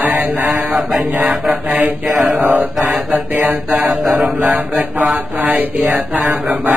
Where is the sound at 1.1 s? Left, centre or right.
Right.